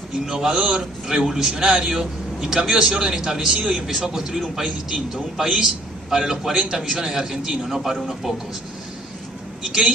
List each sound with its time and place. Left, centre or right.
0.3 s a man's voice: centre
3.8 s a man's voice: centre
9.7 s a man's voice: centre